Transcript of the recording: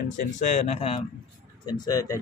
เป็นเซ็นเซอร์นะครับ เซ็นเซอร์จะ